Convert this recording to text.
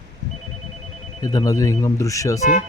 हे धनाजी हिंगम दृश्य असेल.